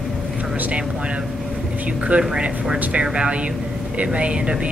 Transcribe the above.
From a standpoint of if you could rent it for its fair value, it may end up being.